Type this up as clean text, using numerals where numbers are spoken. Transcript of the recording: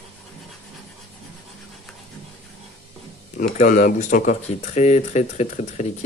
Donc là on a un boost encore qui est très très très très très liquide.